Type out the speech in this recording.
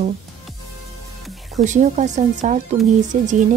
खुशियों का संसार तुम्ही से जीने।